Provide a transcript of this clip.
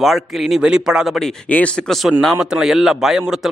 வாழ்க்கையில் இனி வெளிப்படாதபடி இயேசு கிறிஸ்துவின் நாமத்தினால் எல்லா பயமுறுத்தல்.